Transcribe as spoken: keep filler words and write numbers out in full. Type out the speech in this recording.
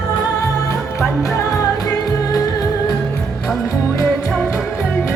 반짝이는 항구의 작은.